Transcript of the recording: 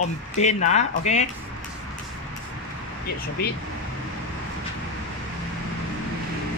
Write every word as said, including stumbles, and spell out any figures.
On paint ah, okay. It should be.